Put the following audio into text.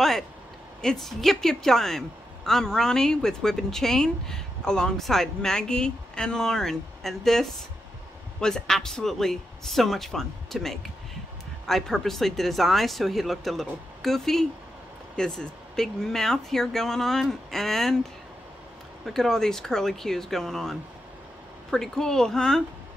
But it's Yip Yip time. I'm Ronnie with Whip and Chain alongside Maggie and Lauren, and this was absolutely so much fun to make. I purposely did his eyes so he looked a little goofy. He has his big mouth here going on, and look at all these curlicues going on. Pretty cool, huh?